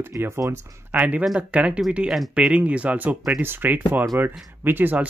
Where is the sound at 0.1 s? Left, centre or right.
Right.